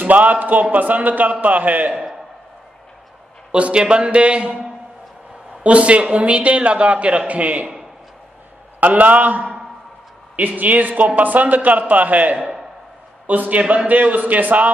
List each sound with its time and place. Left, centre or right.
0.0 s a man's voice: right
3.5 s a man's voice: right
8.7 s a man's voice: right